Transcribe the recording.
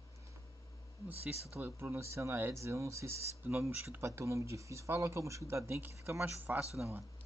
Não sei se eu tô pronunciando Aedes, eu não sei se esse nome mosquito vai ter um nome difícil. Fala que é o mosquito da dengue que fica mais fácil, né, mano?